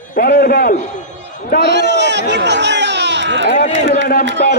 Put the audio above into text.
পরের বল, excellent umpire.